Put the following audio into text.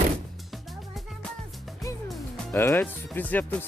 Baba, sen bana sürpriz mi? Evet, sürpriz yaptım.